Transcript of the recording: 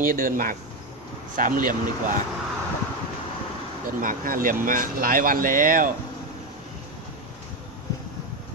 นี้เดินหมาก สามเหลี่ยมดีกว่า เดินหมากห้าเหลี่ยมมาหลายวันแล้ว